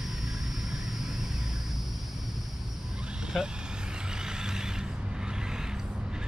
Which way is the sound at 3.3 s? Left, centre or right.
Centre.